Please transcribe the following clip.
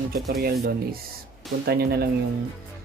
Tutorial doon is punta nyo na lang yung